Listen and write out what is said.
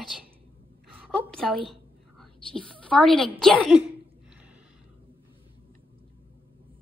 Oh, sorry. She farted again.